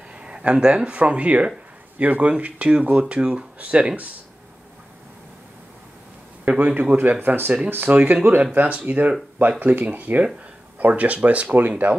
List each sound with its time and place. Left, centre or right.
0.2 s speech: right
6.6 s speech: right